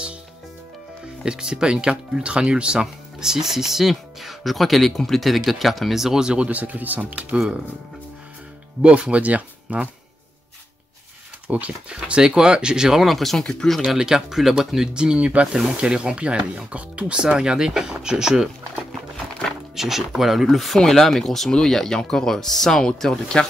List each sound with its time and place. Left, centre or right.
1.2 s speech: centre; by 7.3 s right
7.3 s speech: centre
8.8 s speech: right
11.5 s speech: right
13.0 s speech: centre
13.8 s speech: centre
19.7 s speech: centre